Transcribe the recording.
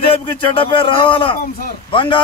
బీజేపీకి చెడ్డ పేరు రావాలా? బంగారు.